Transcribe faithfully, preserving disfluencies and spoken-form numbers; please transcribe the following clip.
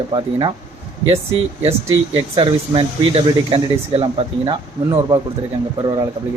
பார்த்தீங்கன்னா S C, S T, ex serviceman, P W D கேண்டிடேட்ஸ்க்கெல்லாம் பார்த்தீங்கன்னா முந்நூறுரூபா கொடுத்துருக்காங்க பெர் ஒரு ஆளுக்கு.